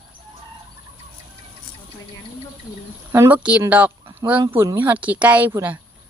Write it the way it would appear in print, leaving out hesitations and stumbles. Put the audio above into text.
มันบ่กินดอกเมืองผุ่นมีฮอดขี้ไก่พุ่นน่ะ